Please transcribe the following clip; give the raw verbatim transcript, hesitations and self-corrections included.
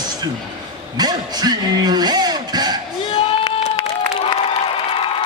Marching Wildcats! Yeah!